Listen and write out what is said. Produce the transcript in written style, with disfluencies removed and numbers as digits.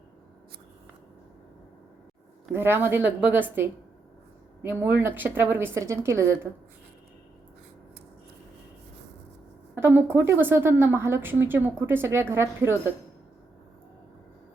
घरामध्ये लगबग असते आणि मूळ नक्षत्रावर विसर्जन केलं जातं. आता मुखवटे बसवताना महालक्ष्मीचे मुखवटे सगळ्या घरात फिरवतात.